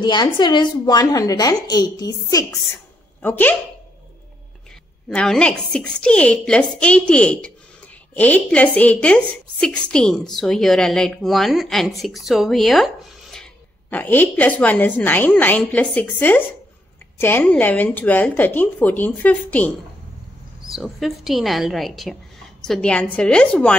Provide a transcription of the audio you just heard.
The answer is 186. Okay. Now next, 68 plus 88. 8 plus 8 is 16. So here I'll write 1 and 6 over here. Now 8 plus 1 is 9. 9 plus 6 is 10, 11, 12, 13, 14, 15. So 15 I'll write here. So the answer is